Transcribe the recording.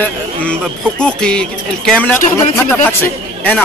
بحقوقي الكاملة وما نتمتع بحتى شيء. أنا.